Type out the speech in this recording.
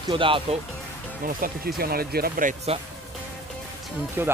Inchiodato, nonostante ci sia una leggera brezza, inchiodato.